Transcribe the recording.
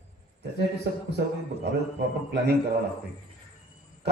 त्याच्यासाठी सब सर्व आपल्याला प्रॉपर प्लॅनिंग करावं लागते.